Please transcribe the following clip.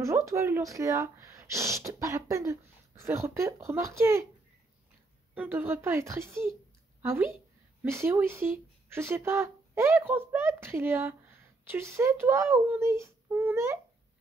Bonjour, toi, lui lance Léa. Chut, pas la peine de nous faire remarquer. On ne devrait pas être ici. Ah oui? Mais c'est où ici? Je sais pas. Hé, grosse bête, crie Léa. Tu le sais, toi, où on est? Où on est?